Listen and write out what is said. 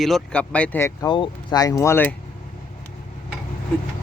รถกับไบเทคเขาใส่หัวเลย